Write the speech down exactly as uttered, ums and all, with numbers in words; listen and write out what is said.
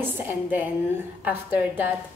And then after that,